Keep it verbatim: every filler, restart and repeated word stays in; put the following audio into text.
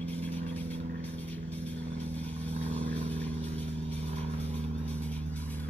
(no speech)